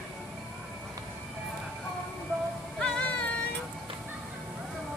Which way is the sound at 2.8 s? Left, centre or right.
Centre.